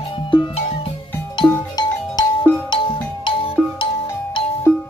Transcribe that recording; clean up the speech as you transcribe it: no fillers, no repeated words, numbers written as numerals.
(no speech)